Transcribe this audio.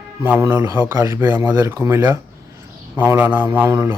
মামুনুল হক আসবে আমাদের কুমিল্লা। মাওলানা মামুনুল।